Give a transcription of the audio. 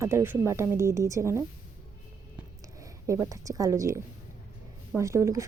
আদা রসুন বাটা আমি দিয়ে দিয়েছি এখানে। এবার থাকছে কালো জিরে। মশলাগুলোকে।